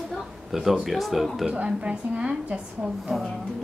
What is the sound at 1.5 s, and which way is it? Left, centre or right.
A woman's voice, right.